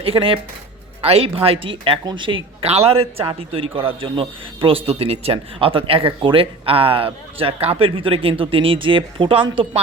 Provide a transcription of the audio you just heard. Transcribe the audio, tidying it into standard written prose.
এখানে এই ভাইটি এখন সেই কালারের চাটি তৈরি করার জন্য প্রস্তুতি নিচ্ছেন, অর্থাৎ এক এক করে কাপের ভিতরে কিন্তু তিনি যে ফুটান্ত।